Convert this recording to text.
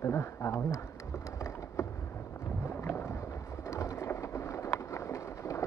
Ito na, ahon na.